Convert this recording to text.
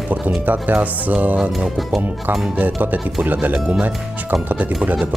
Oportunitatea să ne ocupăm cam de toate tipurile de legume și cam toate tipurile de